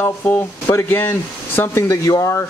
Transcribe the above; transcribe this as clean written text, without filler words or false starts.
Helpful, but again, something that you are